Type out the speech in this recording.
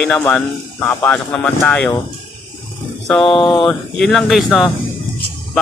Naman, nakapasok naman tayo. So, yun lang guys, no.